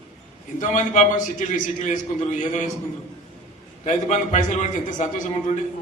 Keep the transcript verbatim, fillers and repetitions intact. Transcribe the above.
ఎంతో మంది పాపం సిటీలు సిటీలు వేసుకుందరు, ఏదో వేసుకుందరు. రైతు బంధు పైసలు పడితే ఎంత సంతోషం ఉంటుండే.